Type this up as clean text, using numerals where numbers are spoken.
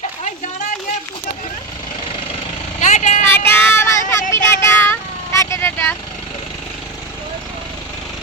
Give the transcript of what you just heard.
Tata, ভালো থাকবি, tata tata tata.